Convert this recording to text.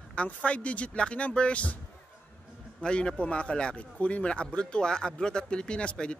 Ang 5-digit lucky numbers, ngayon na po mga kalaki. Kunin mo na abroad to ha, abroad at Pilipinas, pwede.